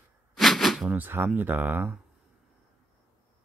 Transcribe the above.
저는 4입니다.